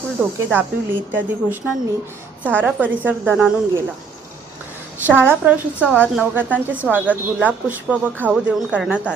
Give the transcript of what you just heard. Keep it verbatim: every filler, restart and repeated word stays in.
ढोके दापिवली इत्यादी घोषणांनी सारा परिसर दणाणून गेला. शाळा प्रवेशोत्सवात नवगतांचे स्वागत गुलाब पुष्प व खाऊ देऊन करण्यात आले.